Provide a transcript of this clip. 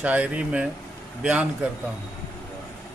शायरी में बयान करता हूँ।